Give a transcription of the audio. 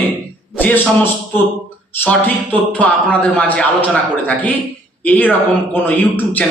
যে সমস্ত সঠিক তথ্য আপনাদের মাঝে আলোচনা করে থাকি, এই রকম কোনো ইউটিউব চ্যানেল।